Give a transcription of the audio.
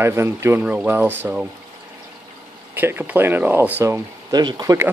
Driving, doing real well, so can't complain at all. So there's a quick